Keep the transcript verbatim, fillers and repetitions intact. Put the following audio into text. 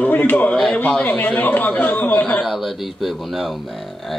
Where you going, man? Hey, pause this shit real quick. I gotta let these people know, man.